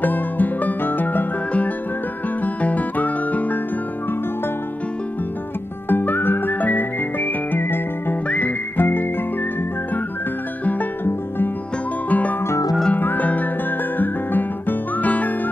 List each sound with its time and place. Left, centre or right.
0.0 s music: left
2.4 s music: left
5.9 s music: left
10.6 s neigh: left
11.1 s music: left
12.1 s music: left